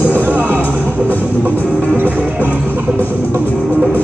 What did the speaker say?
No.